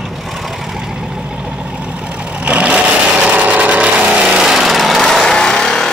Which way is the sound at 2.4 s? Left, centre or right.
Right.